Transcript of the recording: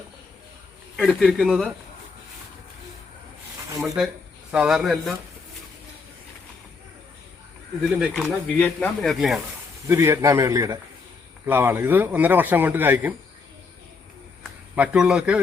എടുത്തിരിക്കുന്നത് നമ്മളുടെ സാധാരണ എല്ലാ ഇതിലും വെക്കുന്ന വിയറ്റ്നാം എയർലിയാണ്. ഇത് വിയറ്റ്നാം എയർലിയുടെ പ്ലാവാണ്. ഇത് 1.5 വർഷം കൊണ്ട് കായ്ക്കും. മറ്റുള്ളതൊക്കെ